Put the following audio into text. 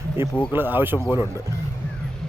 ഈ പൂക്കൾ ആവശ്യം പോലെ ഉണ്ട്.